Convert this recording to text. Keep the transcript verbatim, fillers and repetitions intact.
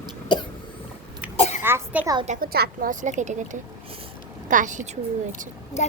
আস্তে খাও, দেখো চাট মশলা খেতে খেতে কাশি শুরু হয়েছে।